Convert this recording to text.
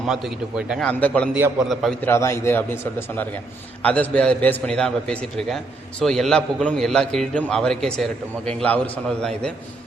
அம்மா தூக்கிட்டு போயிட்டாங்க. அந்த குழந்தையா பிறந்த பவித்ரா தான் இது அப்படின்னு சொல்லிட்டு சொன்னாருங்க. அதை பேஸ் பண்ணி தான் இப்போ பேசிகிட்டு இருக்கேன். ஸோ எல்லா புகழும் எல்லா கிரீடும் அவருக்கே சேரட்டும், ஓகேங்களா? அவர் சொன்னது தான் இது.